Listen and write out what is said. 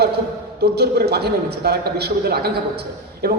খুব তোড়জোড় করে মাঠে নেমেছে, তারা একটা বিশ্ববিদ্যালয়ের আকাঙ্ক্ষা করছে এবং।